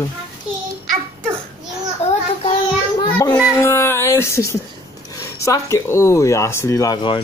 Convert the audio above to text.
Kaki. Aduh. Jingok kaki yang Bengak. Sakit. Oh, ya asli lah kau.